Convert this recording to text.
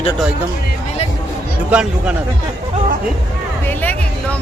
তো একদম দোকান দোকান আৰু। বেলেগ একদম।